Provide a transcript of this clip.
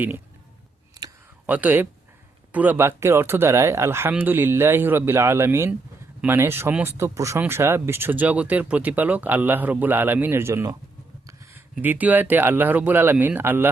তিনি। অতএব পুরো বাক্যের অর্থ দাঁড়ায় আলহামদুলিল্লাহি রব্বিল আলামিন, মানে সমস্ত প্রশংসা বিশ্বজগতের প্রতিপালক আল্লাহ রব্বুল আলামিনের জন্য। দ্বিতীয় আয়াতে আল্লাহ রব্বুল আলামিন আল্লাহ।